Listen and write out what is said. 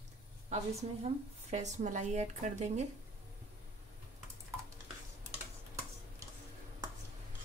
अब इसमें हम फ्रेश मलाई ऐड कर देंगे।